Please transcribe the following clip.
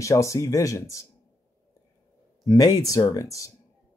shall see visions. Maidservants.